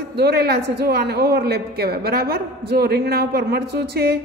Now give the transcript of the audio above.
દોરેલા છે. જો આને ઓવરલેપ કહેવાય, બરાબર? જો રીંગણા ઉપર મરચું છે.